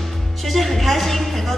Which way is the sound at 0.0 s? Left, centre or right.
Centre.